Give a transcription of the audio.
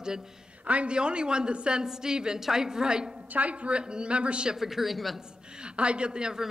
I'm the only one that sends Stephen typewritten membership agreements. I get the information.